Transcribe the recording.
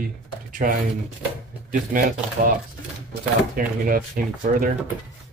To try and dismantle the box without tearing it up any further.